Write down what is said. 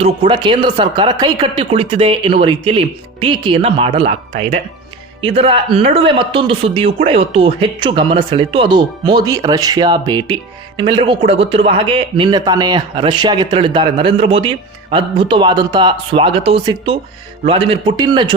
ಕೂಡ ಕೇಂದ್ರ ಸರ್ಕಾರ ಕೈಕಟ್ಟಿ ಕುಳಿತಿದೆ ಎನ್ನುವ ರೀತಿಯಲ್ಲಿ ಟೀಕೆಯನ್ನು ಮಾಡಲಾಗ್ತಾ ಇದೆ. ಇದರ ನಡುವೆ ಮತ್ತೊಂದು ಸುದ್ದಿಯು ಕೂಡ ಇವತ್ತು ಹೆಚ್ಚು ಗಮನ ಸೆಳೆಯಿತು. ಅದು ಮೋದಿ ರಷ್ಯಾ ಭೇಟಿ. ನಿಮ್ಮೆಲ್ಲರಿಗೂ ಕೂಡ ಗೊತ್ತಿರುವ ಹಾಗೆ ನಿನ್ನೆ ತಾನೇ ರಷ್ಯಾಗೆ ತೆರಳಿದ್ದಾರೆ ನರೇಂದ್ರ ಮೋದಿ. ಅದ್ಭುತವಾದಂಥ ಸ್ವಾಗತವೂ ಸಿಕ್ತು. Vladimir Putin.